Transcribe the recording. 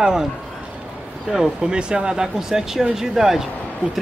Mano? Então, eu comecei a nadar com 7 anos de idade. Com